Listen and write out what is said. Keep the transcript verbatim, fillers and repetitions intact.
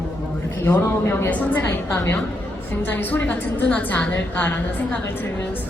이렇게 여러 명의 선재가 있다면 굉장히 소리가 든든하지 않을까라는 생각을 들면서.